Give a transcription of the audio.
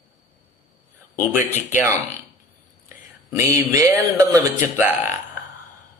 ഉപേക്ഷിക്കാം. നീ വേണ്ടെന്ന് വെച്ചിട്ടാ.